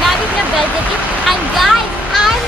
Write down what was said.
मैं भी अपना बेस्ट देती हूँ। And guys, I am